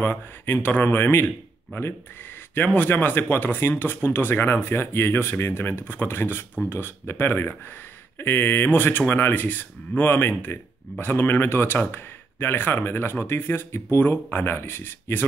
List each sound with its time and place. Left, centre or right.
0.0 s speech: left